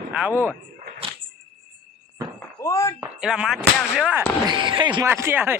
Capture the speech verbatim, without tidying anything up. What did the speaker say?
આવું. એટલે માથી આવશે હો. માથી આવે.